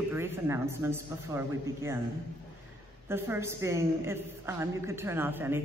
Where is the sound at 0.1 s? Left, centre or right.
Centre.